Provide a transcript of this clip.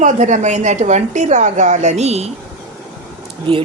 మధురమైనటువంటి రాగాలని.